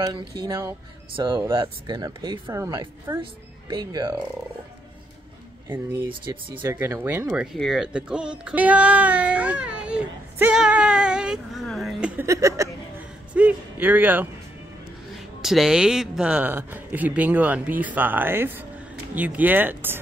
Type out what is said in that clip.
On Keno, so that's gonna pay for my first bingo. And these gypsies are gonna win. We're here at the Gold Coast. Say hi! Hi. Say hi! Hi. See, here we go. Today, if you bingo on B5, you get